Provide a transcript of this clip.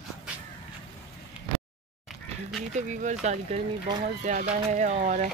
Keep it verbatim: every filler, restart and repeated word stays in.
जी तो व्यूअर्स, आज गर्मी बहुत ज़्यादा है और।